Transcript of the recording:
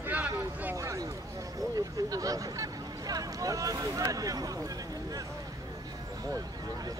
Moj, je.